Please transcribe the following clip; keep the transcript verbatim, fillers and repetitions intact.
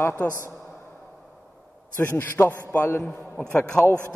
Theaters zwischen Stoffballen und verkaufte.